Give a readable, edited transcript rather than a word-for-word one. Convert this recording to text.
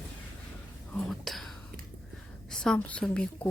От. Сам собі.